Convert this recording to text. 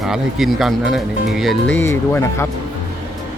หาอะไรกินกันนะเนี่ยนี่มีเยลลี่ด้วยนะครับ